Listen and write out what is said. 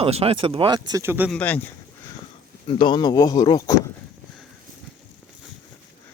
Лишається 21 день до Нового року.